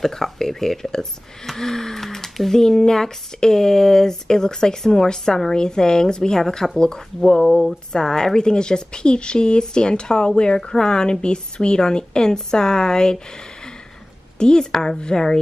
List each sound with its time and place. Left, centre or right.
0.0 s speech: centre
14.4 s speech: centre